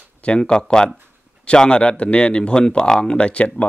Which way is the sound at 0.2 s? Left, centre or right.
Centre.